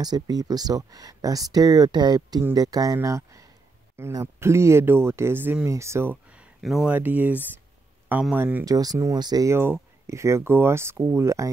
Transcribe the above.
I say, people? So that stereotype thing, they kinda, you know, played out, you see me? So nowadays, a man just know say, yo, if you go to school and